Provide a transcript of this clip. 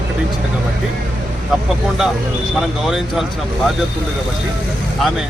ప్రకటించింది కాబట్టి తప్పకుండా మనం గౌరవించాల్సిన బాధ్యత ఉంది కాబట్టి ఆమె.